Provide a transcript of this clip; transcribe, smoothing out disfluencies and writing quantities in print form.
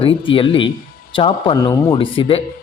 ರೀತಿಯಲ್ಲಿ ಛಾಪನ್ನು ಮೂಡಿಸಿದೆ.